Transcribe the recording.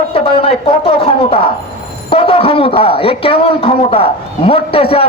করতে পারে নাই। কত ক্ষমতা, কত ক্ষমতা, এ কেমন ক্ষমতা, মরতেছে আর।